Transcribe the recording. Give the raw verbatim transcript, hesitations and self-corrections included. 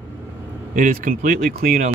It is completely clean on